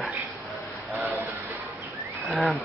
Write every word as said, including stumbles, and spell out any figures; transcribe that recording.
Um,